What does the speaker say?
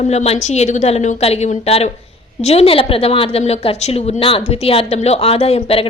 మంచి ఎదుగుదలను కలిగి ఉంటారు. జూన్ నెల ప్రథమార్థంలో ఖర్చులు ఉన్నా ద్వితీయార్థంలో ఆదాయం పెరగడం.